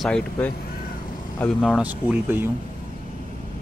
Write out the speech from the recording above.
Site पे। अभी मैं अपना स्कूल पे ही हूँ।